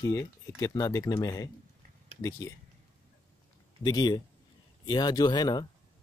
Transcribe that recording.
देखिए कितना देखने में है। देखिए देखिए यह जो है ना।